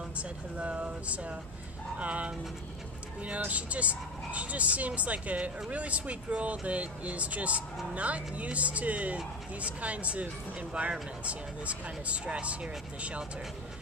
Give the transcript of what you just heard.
And said hello. So, you know, she just seems like a really sweet girl that is just not used to these kinds of environments, you know, this kind of stress here at the shelter.